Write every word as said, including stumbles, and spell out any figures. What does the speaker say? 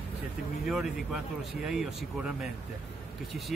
Siete migliori di quanto lo sia io sicuramente. Che ci sia.